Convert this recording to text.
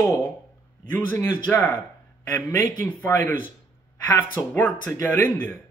Tall, using his jab and making fighters have to work to get in there.